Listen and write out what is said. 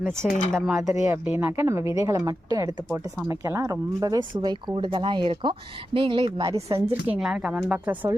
இருந்துச்சு இந்த மாதிரி அப்படின்னாக்கா நம்ம விதைகளை மட்டும் எடுத்து போட்டு சமைக்கலாம். ரொம்பவே சுவை கூடுதலாக இருக்கும். நீங்களும் இது மாதிரி செஞ்சுருக்கீங்களான்னு கமெண்ட் பாக்ஸில்.